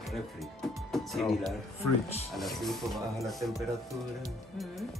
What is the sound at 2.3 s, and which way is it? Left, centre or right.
Speech, centre.